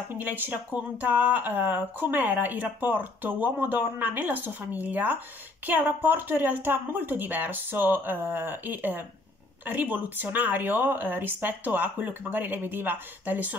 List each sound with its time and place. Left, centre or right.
0.2 s speech: right